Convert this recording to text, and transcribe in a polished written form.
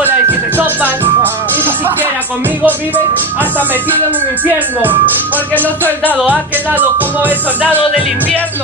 De siete sopas. Y ni siquiera conmigo vive hasta metido en un infierno, porque los soldados ha quedado como el soldado del invierno.